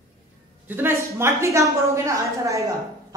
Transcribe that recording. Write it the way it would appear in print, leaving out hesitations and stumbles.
जितना स्मार्टली काम करोगे ना आंसर आएगा।